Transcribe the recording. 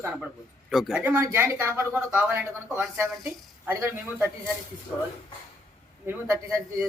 కనపడిపోతుంది. అదే మన జాయింట్ కనపడకుండా కావాలంటే కనుక 170. అది కూడా మినిమం 30 శారీస్ తీసుకోవాలి. మినిమం 30 శారీస్.